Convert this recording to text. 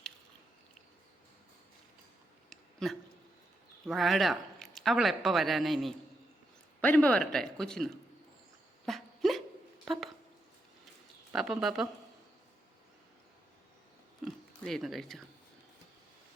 വാടാ, അവളെപ്പോൾ വരാനാ ഇനി? വരുമ്പോൾ വരട്ടെ കൊച്ചിന്ന്. വാ, ഇന്നെ പാപ്പം പാപ്പം പാപ്പം. ഇവിടെ ഇരുന്ന് കഴിച്ചോ.